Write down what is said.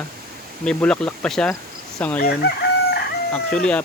May bulaklak pa siya sa ngayon. Actually,